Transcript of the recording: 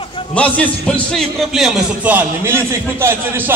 У нас есть большие проблемы социальные, милиция их пытается решать.